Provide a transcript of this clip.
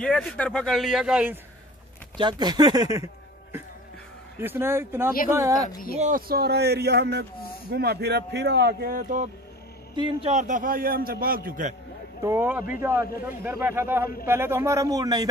ये तितर पकड़ लिया गाइस, क्या इसने इतना भगाया, वो सारा एरिया हमने घुमा फिरा, फिर आके तो 3-4 दफा ये हमसे भाग चुका है। तो अभी जाके तो इधर बैठा था हम, पहले तो हमारा मूड नहीं था।